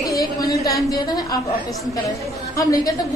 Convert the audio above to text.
एक महीने टाइम दे रहे हैं, आप ऑपरेशन कराइए। हम नहीं कहते।